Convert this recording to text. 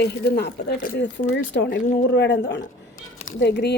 ഇത് 40 കേട്ടോ. ഇത് ഫുൾ സ്റ്റോൺ. ഇത് 100 രൂപയുടെ എന്തോ ആണ്. ഇത് ഗ്രീൻ.